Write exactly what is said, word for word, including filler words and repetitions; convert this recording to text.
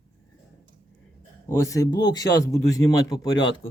Ось цей блок, зараз буду знімати по порядку.